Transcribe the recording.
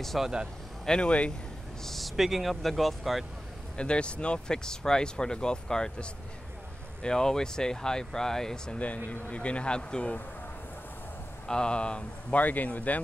Saw that. Anyway, speaking of the golf cart, and there's no fixed price for the golf cart. They always say high price, and then you're gonna have to bargain with them.